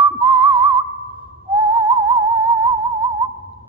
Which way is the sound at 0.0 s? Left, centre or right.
Centre.